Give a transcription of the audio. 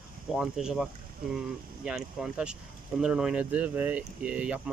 Puantaja bak, yani puantaj onların oynadığı ve yapma.